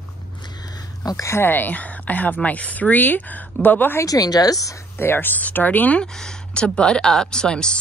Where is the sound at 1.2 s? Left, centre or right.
Left.